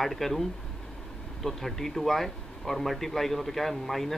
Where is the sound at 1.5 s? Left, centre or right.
Centre.